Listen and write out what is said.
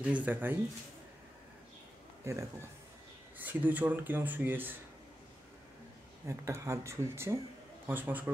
জিনিস দেখাই, এ দেখো সিধুচরণ কিরম শুয়েছে, একটা হাত ঝুলছে, ফোঁস ফোঁস করে।